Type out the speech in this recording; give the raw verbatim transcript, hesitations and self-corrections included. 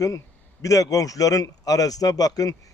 Bir de komşuların arasına bakın.